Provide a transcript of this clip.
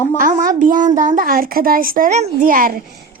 Ama bir yandan da arkadaşlarım diğer.